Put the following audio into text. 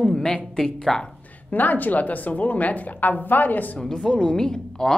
Volumétrica. Na dilatação volumétrica, a variação do volume, ó,